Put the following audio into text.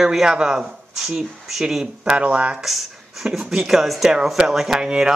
Here we have a cheap, shitty battle axe because Taro felt like hanging it up.